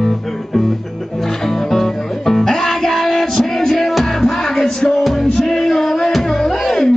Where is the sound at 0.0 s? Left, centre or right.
Centre.